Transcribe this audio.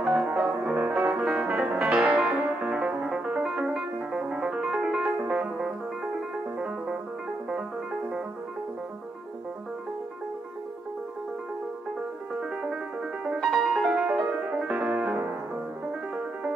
(no speech)